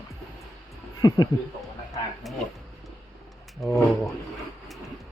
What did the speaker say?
คือของธนาคารทั้งหมด โอ้